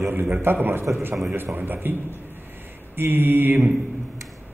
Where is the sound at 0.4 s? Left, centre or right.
Right.